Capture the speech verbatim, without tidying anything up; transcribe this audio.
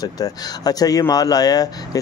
सकता है। अच्छा, ये माल आया है।